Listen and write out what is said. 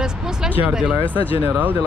Răspuns la Chiar de la asta, general, de la